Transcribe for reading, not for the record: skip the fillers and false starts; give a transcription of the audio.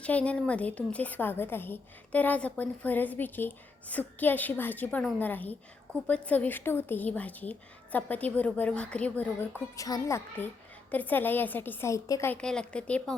चॅनलमध्ये तुमचे स्वागत आहे. तर आज आपण फरसबीची सुकी अशी भाजी बनवणार आहे. खूपच चविष्ट होते ही भाजी, चपातीबरोबर भाकरीबरोबर खूप छान लागते. तर चला यासाठी साहित्य काय काय लागतं ते पाहू.